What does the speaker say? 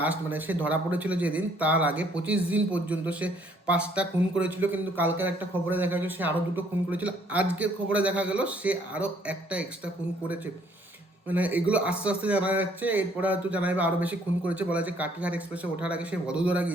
Last মানে সে ধরা পড়েছিল যেদিন, তার আগে 25 দিন পর্যন্ত সে 5টা খুন করেছিল। কিন্তু কালকের একটা খবরে দেখা গেছে সে আরও দুটো খুন করেছিল। আজকের খবরে দেখা গেল সে আরও একটা এক্সট্রা খুন করেছে। মানে এগুলো আস্তে আস্তে জানা যাচ্ছে। এরপরে হয়তো জানা যাবে আরও বেশি খুন করেছে। বলা যাচ্ছে কাটিহার এক্সপ্রেসে ওঠার আগে সে বদোদরা।